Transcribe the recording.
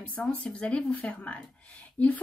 Sens et vous allez vous faire mal. Il faut